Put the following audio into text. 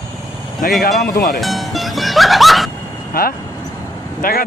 নাকি গারাম তোমারে? হ্যাঁ, টাকা।